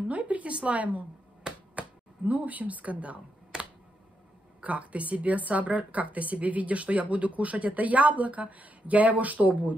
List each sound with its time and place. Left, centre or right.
0.1 s a sound: right
1.5 s finger snapping: right
1.8 s speech: right
3.5 s computer keyboard: right
4.6 s a woman's voice: right